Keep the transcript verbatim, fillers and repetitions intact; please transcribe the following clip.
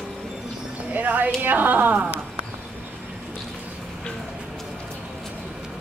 偉いやん。